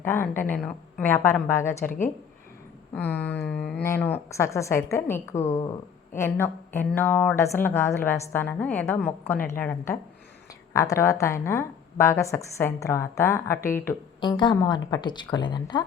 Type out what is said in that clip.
అంటే నేను వ్యాపారం బాగా జరిగి నేను సక్సెస్ అయితే నీకు ఎన్నో ఎన్నో డజన్ల గాజులు వేస్తానని ఏదో మొక్కుకొని వెళ్ళాడంట. ఆ తర్వాత ఆయన బాగా సక్సెస్ అయిన తర్వాత అటు ఇటు ఇంకా అమ్మవారిని పట్టించుకోలేదంట.